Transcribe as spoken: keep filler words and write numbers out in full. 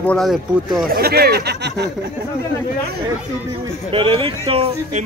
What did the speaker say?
Bola de putos. Ok. Veredicto en